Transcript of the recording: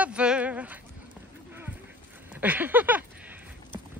Ever.